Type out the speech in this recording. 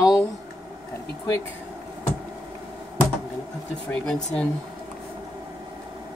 Gotta be quick. I'm gonna put the fragrance in.